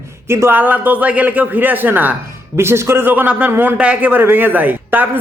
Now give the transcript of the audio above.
কিন্তু আল্লাহর দরজায় গেলে কেউ ফিরে আসে না, বিশেষ করে যখন আপনার মনটা একেবারে ভেঙে যায়। তা আপনি।